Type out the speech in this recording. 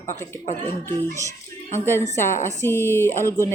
Pakikipag-engage. Hanggang sa si Algo.